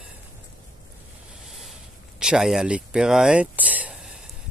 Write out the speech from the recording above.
Chaya liegt bereit.